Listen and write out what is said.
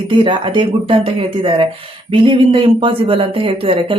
ಇದ್ದೀರಾ, ಅದೇ ಗುಡ್ ಅಂತ ಹೇಳ್ತಿದ್ದಾರೆ. Believe in the impossible ಅಂತ ಹೇಳ್ತಿದ್ದಾರೆ.